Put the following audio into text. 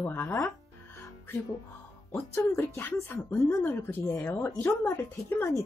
그리고 어쩜 그렇게 항상 웃는 얼굴이에요? 이런 말을 되게 많이.